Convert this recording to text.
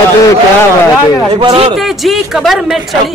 क्या बात है। जीते जी कब्र में चली।